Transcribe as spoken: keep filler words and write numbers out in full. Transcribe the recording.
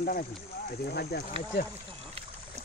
আচ্ছা।